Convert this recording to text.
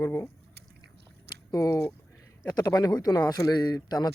করব। তো এতটা পানি হইতো না আসলে টানা।